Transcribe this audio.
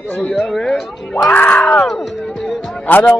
Oh, yeah, man. Wow! I don't.